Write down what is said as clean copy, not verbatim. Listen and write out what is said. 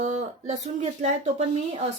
लसूण घेतलाय, तो पण मी.